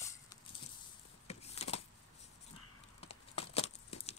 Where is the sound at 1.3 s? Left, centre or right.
Centre.